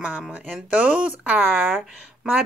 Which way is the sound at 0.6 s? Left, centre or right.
Right.